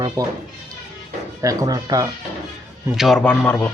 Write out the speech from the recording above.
পর এখন একটা জ্বর বান মারবো।